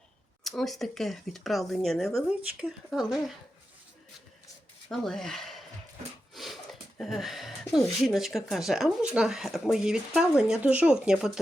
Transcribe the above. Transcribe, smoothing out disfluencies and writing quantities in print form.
Ось таке відправлення невеличке, але ну, жіночка каже, а можна мої відправлення до жовтня?